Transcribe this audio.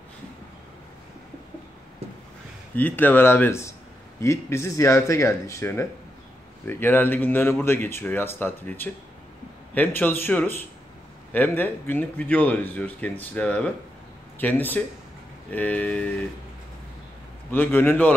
Yiğit'le beraberiz. Yiğit bizi ziyarete geldi iş yerine. Ve genelde günlerini burada geçiriyor yaz tatili için. Hem çalışıyoruz hem de günlük videolar izliyoruz kendisiyle beraber. Kendisi bu da gönüllü olarak.